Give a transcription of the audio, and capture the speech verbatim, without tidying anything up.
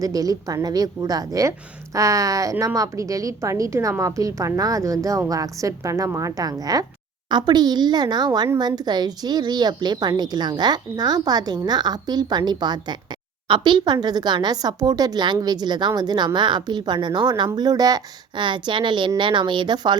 Delete பண்ணவே கூடாது. நம்ம அப்படி டெலீட் பண்ணிவிட்டு நம்ம அப்பீல் பண்ணால் அது வந்து அவங்க அக்செப்ட் பண்ண மாட்டாங்க. அப்படி இல்லைன்னா ஒன் மந்த் கழித்து ரீஅப்ளை பண்ணிக்கலாங்க. நான் பார்த்தீங்கன்னா அப்பீல் பண்ணி பார்த்தேன். அப்பீல் பண்ணுறதுக்கான சப்போர்ட்டட் லாங்குவேஜில் தான் வந்து நம்ம அப்பீல் பண்ணணும். நம்மளோட சேனல் என்ன, நம்ம எதை ஃபாலோ.